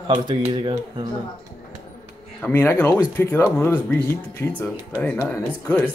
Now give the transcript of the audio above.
Probably 3 years ago. I don't know. I mean, I can always pick it up and we'll just reheat the pizza. That ain't nothing. It's good. It's